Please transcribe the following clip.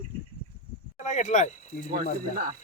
त्याला घेतलाय.